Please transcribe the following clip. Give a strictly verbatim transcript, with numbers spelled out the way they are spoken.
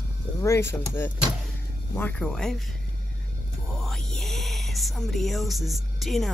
The roof of the microwave. Oh yeah, somebody else's dinner.